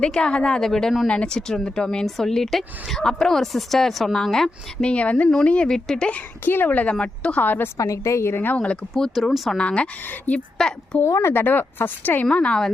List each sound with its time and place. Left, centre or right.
0.0 s speech: centre
4.9 s speech: left
6.4 s a woman's voice: left; by 7.4 s centre
7.4 s a woman's voice: left
7.8 s a woman's voice: left
8.4 s speech: left
9.1 s speech: centre
9.6 s speech: centre
10.1 s speech: left
11.0 s speech: left
11.3 s a woman's voice: left
12.3 s speech: centre